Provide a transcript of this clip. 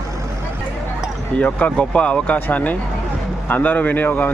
ఈ యొక్క గొప్ప అవకాశాన్ని అందరూ వినియోగం.